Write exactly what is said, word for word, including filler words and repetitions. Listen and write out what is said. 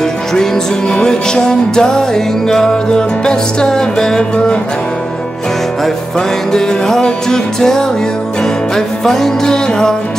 The dreams in which I'm dying are the best I've ever had. I find it hard to tell you, I find it hard.